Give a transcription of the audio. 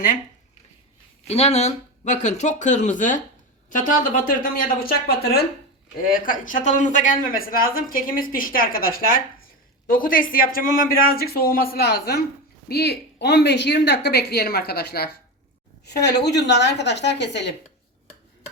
İnanın bakın çok kırmızı. Çatal da batırdım ya da bıçak batırın. Çatalınıza gelmemesi lazım. Kekimiz pişti arkadaşlar. Doku testi yapacağım ama birazcık soğuması lazım. Bir 15-20 dakika bekleyelim arkadaşlar. Şöyle ucundan arkadaşlar keselim.